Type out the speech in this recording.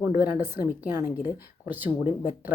കൊണ്ടുവരാണ്ട് ശ്രമിക്കുകയാണെങ്കിൽ കുറച്ചും കൂടി ബെറ്റർ.